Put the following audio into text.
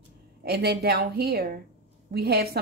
And then down here, we have some.